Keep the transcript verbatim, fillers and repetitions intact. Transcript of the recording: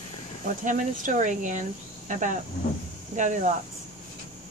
Well, tell me the story again about Goldilocks.